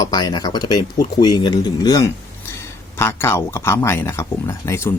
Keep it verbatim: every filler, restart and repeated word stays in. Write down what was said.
ต่อไปนะครับ ก็จะเป็นพูดคุยกันถึงเรื่อง พระเก่ากับพระใหม่นะครับผมนะในส่วน